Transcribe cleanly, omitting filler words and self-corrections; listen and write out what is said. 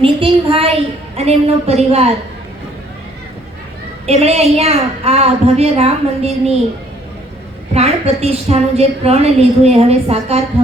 નીતિનભાઈ અને એમનો પરિવાર, એમણે અહીંયા આ ભવ્ય રામ મંદિરની પ્રાણ પ્રતિષ્ઠાનું જે પ્રણ લીધું એ હવે સાકાર.